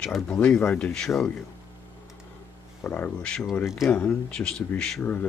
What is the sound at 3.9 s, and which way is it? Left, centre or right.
Speech, centre.